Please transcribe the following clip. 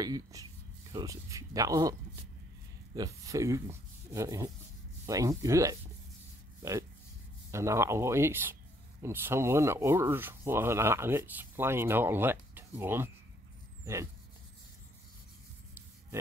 Because if you don't, the food ain't good. And I always, when someone orders one, I explain all that to them. And